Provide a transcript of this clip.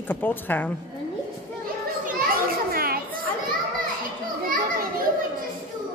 Kapot gaan. Gemaakt.